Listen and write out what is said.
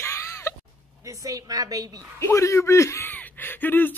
This ain't my baby. What do you mean? It is.